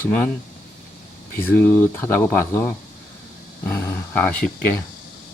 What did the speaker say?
지만 비슷하다고 봐서 아쉽게.